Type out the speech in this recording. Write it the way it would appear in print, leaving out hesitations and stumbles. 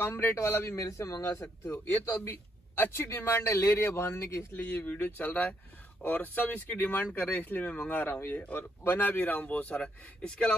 कम rate वाला भी मेरे से मंगा सकते हो। ये तो अभी अच्छी डिमांड है ले रही है बांधने की, इसलिए ये वीडियो चल रहा है और सब इसकी डिमांड कर रहे हैं, इसलिए मैं मंगा रहा हूँ ये और बना भी रहा हूँ बहुत सारा। इसके अलावा।